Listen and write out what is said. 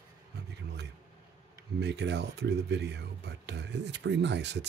I don't know if you can really make it out through the video, but it's pretty nice.